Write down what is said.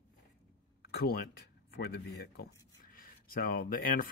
coolant for the vehicle. So the